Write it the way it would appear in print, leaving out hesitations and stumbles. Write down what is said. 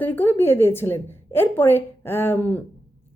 করে বিয়ে দিয়েছিলেন। এরপরে।